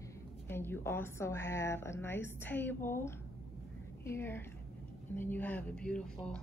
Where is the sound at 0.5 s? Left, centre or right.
Centre.